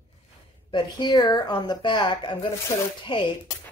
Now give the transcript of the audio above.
But here on the back, I'm going to put a tape.